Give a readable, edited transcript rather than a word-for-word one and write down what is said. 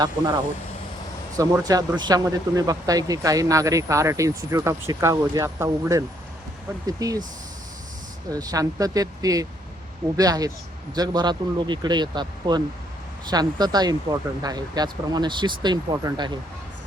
दाखवणार आहोत. समोरच्या दृश्यामध्ये तुम्ही बघताय की काही नागरिक art institute of Chicago जे आता उघडेल, पण किती शांततेत ते उभे आहेत. जगभरातून लोक इकडे येतात, पण शांतता इम्पॉर्टंट आहे, त्याचप्रमाणे शिस्त इम्पॉर्टंट आहे.